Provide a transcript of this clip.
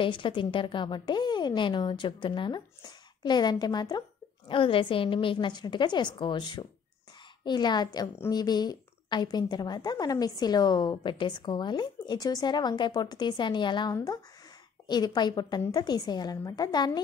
టేస్ట్లో తింటారు కాబట్టి నేను చెప్తున్నాను, లేదంటే మాత్రం వదిలేసేయండి, మీకు నచ్చినట్టుగా చేసుకోవచ్చు. ఇలా ఇవి అయిపోయిన తర్వాత మనం మిక్సీలో పెట్టేసుకోవాలి. ఇది చూసారా, వంకాయ పొట్టు తీసాను ఎలా ఉందో. ఇది పై పొట్టు అంతా తీసేయాలన్నమాట. దాన్ని.